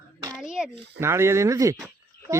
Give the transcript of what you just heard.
નાળિયેરી. નાળિયેરી નથી.